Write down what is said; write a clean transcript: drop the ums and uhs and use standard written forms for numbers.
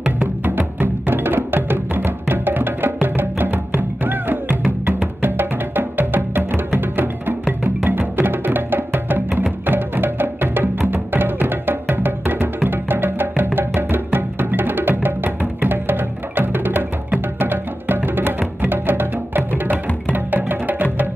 (no speech)